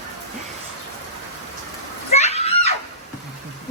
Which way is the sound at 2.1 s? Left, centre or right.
Left.